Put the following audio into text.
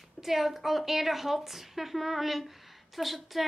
Die ik al eerder had, zeg maar. Alleen het was het.